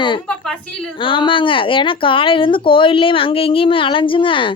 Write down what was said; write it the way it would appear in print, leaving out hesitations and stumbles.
ஆமாங்க, ஏன்னா காலையிலேருந்து கோயில்லையும் அங்கே இங்கேயுமே அலைஞ்சுங்க.